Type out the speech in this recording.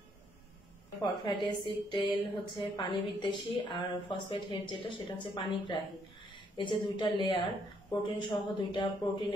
Fatty acid টেল হচ্ছে পানি বিদ্বেষী, আর ফসফেট হেড যেটা সেটা হচ্ছে পানিগ্রাহী। এই যে দুইটা লেয়ার, প্রোটিন সহ দুইটা প্রোটিন।